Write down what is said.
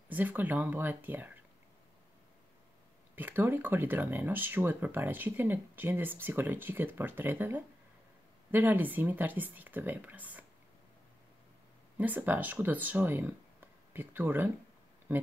Zef Kolombo e tjerë. Piktori Kol Idromeno shquhet për paraqitjen e gjendjes psikologjike të portreteve dhe realizimit artistik të veprës. Ne së bashku do të shohim pikturën.